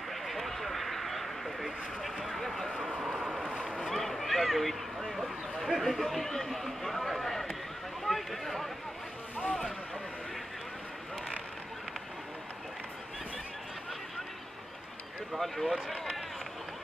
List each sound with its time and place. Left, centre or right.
0.1 s a sound: centre
2.0 s vehicle: centre
3.0 s vehicle: centre
3.4 s boat: centre
3.9 s a sound: centre
5.0 s speech: centre
5.6 s speech: centre
15.3 s speech: centre